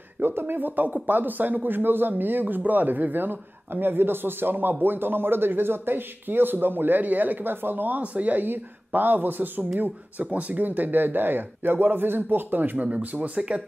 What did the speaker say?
Eu também vou estar ocupado saindo com os meus amigos, brother, vivendo a minha vida social numa boa. Então, na maioria das vezes, eu até esqueço da mulher e ela é que vai falar, nossa, e aí? Pá, você sumiu, você conseguiu entender a ideia? E agora, aviso importante, meu amigo, se você quer